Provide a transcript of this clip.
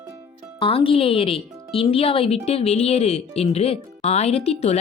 ஆங்கிலேயரே, இந்தியாவை விட்டு வெளியேறு என்று 1900.